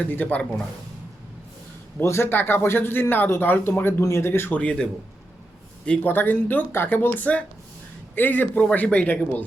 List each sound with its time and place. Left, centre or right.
0.0 s a man's voice: left
2.0 s speech: left
4.5 s a man's voice: centre
6.1 s a man's voice: left